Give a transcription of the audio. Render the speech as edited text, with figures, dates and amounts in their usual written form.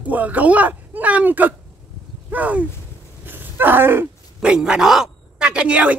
Của gấu Nam Cực. Mình và nó ta cái nhiều.